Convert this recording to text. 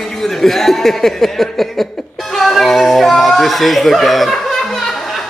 You with a bag and everything. Oh my, this is the guy.